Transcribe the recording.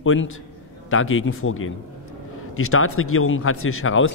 Und dagegen vorgehen. Die Staatsregierung hat sich heraus.